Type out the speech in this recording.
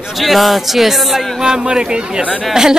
ल, चियर्स। उहाँ मरेकै।